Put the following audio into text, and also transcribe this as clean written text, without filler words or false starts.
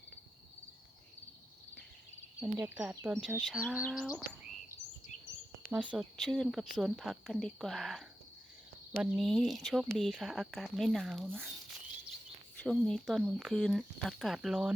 บรรยากาศตอนเช้าๆ มาสดชื่นกับสวนผักกันดีกว่า วันนี้โชคดีค่ะ อากาศไม่หนาวนะ ช่วงนี้ตอนกลางคืนอากาศร้อน